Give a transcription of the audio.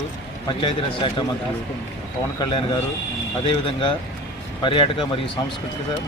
పంచాయతీరాజ్ శాఖ మంత్రులు పవన్ కళ్యాణ్ గారు, అదేవిధంగా పర్యాటక మరియు సాంస్కృతిక